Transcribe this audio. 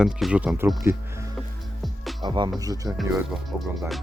Wędki, wrzucam trubki, a Wam życzę miłego oglądania.